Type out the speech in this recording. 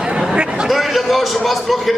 Ну і для того, щоб вас трохи.